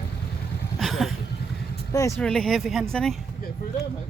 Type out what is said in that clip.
That is really heavy, Anthony. You get through there, mate.